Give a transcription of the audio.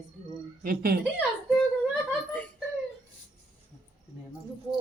घेऊन.